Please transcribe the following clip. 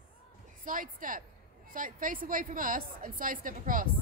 Side step. Side, face away from us and side step across.